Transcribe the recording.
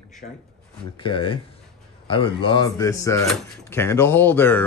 Shape. Okay. I would love this candle holder.